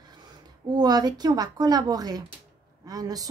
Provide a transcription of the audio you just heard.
Ou avec qui on va collaborer. Hein, ne